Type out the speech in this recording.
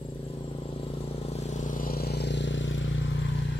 (no speech)